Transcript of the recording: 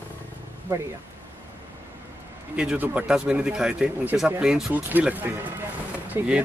बढ़िया। ये जो दुपट्टास मैंने दिखाए थे उनके साथ प्लेन सूट्स भी लगते हैं। ये।